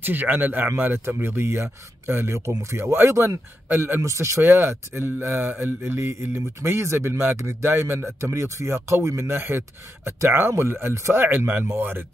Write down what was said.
عن الأعمال التمريضية اللي يقوموا فيها. وأيضا المستشفيات اللي متميزة بال magnet دائما التمريض فيها قوي من ناحية التعامل الفاعل مع الموارد.